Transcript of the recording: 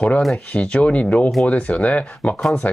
これはね、非常に朗報ですよね。関西